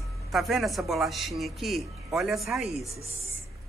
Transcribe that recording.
Tá vendo essa bolachinha aqui? Olha as raízes.